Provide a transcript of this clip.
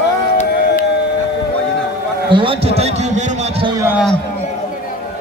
We want to thank you very much for your.